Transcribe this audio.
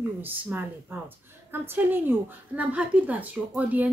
You will smile about. I'm telling you, and I'm happy that your audience.